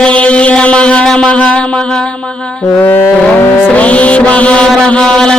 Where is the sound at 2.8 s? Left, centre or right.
Left.